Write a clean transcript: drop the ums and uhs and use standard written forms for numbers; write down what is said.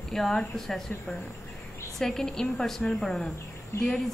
Are possessive pronoun. Second, impersonal pronoun. There is.